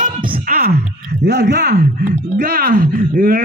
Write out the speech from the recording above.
Oops! Ah! Ga! Ga! Ga!